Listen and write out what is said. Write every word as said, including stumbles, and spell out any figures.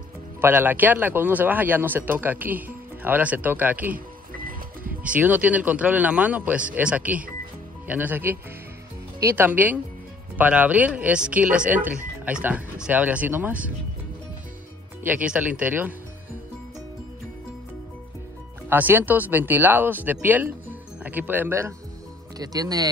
Para laquearla, cuando uno se baja ya no se toca aquí, ahora se toca aquí. Si uno tiene el control en la mano, pues es aquí, ya no es aquí. Y también para abrir es keyless entry. Ahí está, se abre así nomás. Y aquí está el interior. Asientos ventilados de piel. Aquí pueden ver que tiene.